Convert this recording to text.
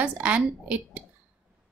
And it.